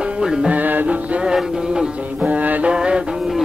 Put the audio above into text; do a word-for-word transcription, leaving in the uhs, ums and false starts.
المال الزلمي ولدي.